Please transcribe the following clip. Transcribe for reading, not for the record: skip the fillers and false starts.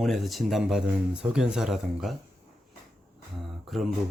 병원에서 진단받은 소견서라든가 그런 부분.